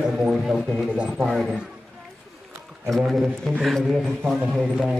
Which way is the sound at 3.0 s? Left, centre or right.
Centre.